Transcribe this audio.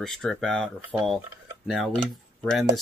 Strip out or fall. Now we've ran this.